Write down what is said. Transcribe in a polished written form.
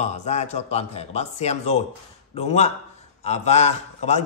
Mở ra cho toàn thể các bác xem rồi, đúng không ạ? Và các bác.